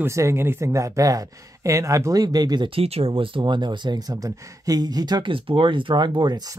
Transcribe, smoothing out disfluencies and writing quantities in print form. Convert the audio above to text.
Was saying anything that bad. And I believe maybe the teacher was the one that was saying something. He took his board, his drawing board, and